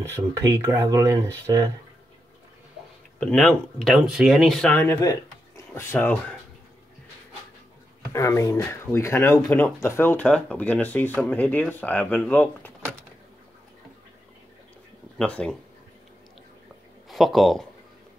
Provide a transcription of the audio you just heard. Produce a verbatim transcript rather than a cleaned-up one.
Some pea gravel in this there. But no, don't see any sign of it. So, I mean, we can open up the filter. Are we gonna see something hideous? I haven't looked. Nothing. Fuck all.